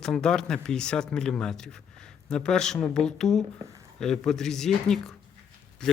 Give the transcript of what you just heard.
Стандартна 50 мм. На першому болту подрозетник.